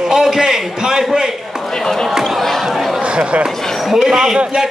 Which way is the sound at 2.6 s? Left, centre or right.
Centre.